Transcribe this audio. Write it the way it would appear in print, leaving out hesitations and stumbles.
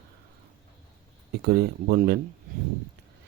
করে বুনবেন।